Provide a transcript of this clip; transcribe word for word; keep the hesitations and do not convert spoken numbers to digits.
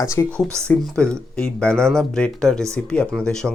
আজকে খুব সিম্পল এই ব্যানানা ব্রেডটার রেসিপি আপনাদের সঙ্গে।